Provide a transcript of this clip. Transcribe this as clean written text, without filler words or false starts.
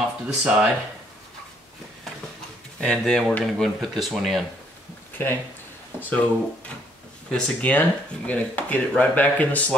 Off to the side. And then we're going to go ahead and put this one in. Okay, so this again, you're going to get it right back in the slot.